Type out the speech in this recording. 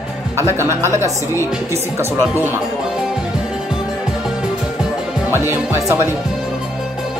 Ala kana Ala ka Sidiki kisi kasoladon ma. Maliyɛn, a ye sabali.